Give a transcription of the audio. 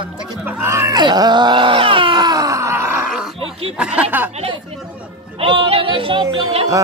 T'inquiète pas. L'équipe. On est les champions.